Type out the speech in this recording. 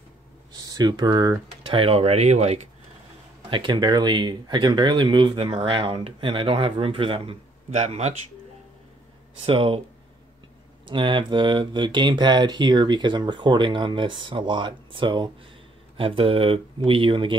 Super tight already. Like I can barely move them around, and I don't have room for them that much. So I have the gamepad here because I'm recording on this a lot. So I have the Wii U and the